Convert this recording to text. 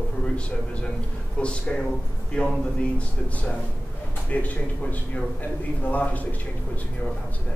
For root servers and will scale beyond the needs that the exchange points in Europe, and even the largest exchange points in Europe, have today.